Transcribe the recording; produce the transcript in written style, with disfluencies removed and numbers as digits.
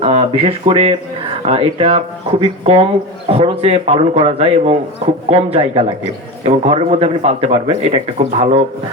বিশেষ করে এটা খুবই কম খরচে পালন করা যায় এবং খুব কম জায়গা লাগে এবং ঘরের মধ্যে আপনি পালতে পারবেন। এটা একটা খুব ভালো।